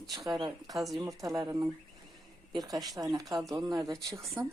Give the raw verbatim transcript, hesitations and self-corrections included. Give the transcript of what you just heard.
Çıkar kaz yumurtalarının birkaç tane kaldı. Onlar da çıksın.